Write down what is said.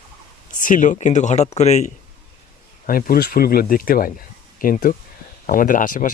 ছিল, কিন্তু হঠাৎ করেই আমি পুরুষ ফুলগুলো দেখতে পাই না। কিন্তু আমাদের আশেপাশে।